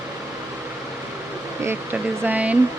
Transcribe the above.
একটা ডিজাইন।